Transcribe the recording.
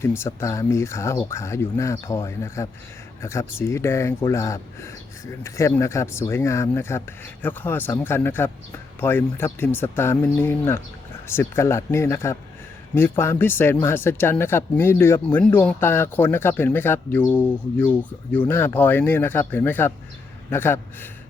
ทิมสตาร์มีขาหกขาอยู่หน้าพลอยนะครับ สีแดงกุหลาบ เข้มนะครับ สวยงามนะครับ แล้วข้อสำคัญนะครับพลอยทับทิมสตาร์มินิหนัก 10 กะรัตนี่นะครับ มีความพิเศษมหัศจรรย์นะครับ มีเดือบเหมือนดวงตาคนนะครับ เห็นไหมครับ อยู่หน้าพลอยนี่นะครับ เห็นไหมครับ นะครับ